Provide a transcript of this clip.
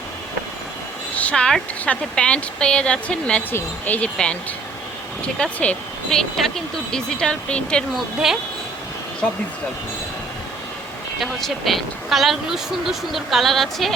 Shirt সাথে pant পেয়ে যাচ্ছেন ম্যাচিং। এই যে প্যান্ট, ঠিক আছে? প্রিন্টটা কিন্তু ডিজিটাল প্রিন্টের মধ্যে, সব ডিজিটাল প্রিন্ট। এটা হচ্ছে প্যান্ট। কালারগুলো সুন্দর সুন্দর কালার আছে।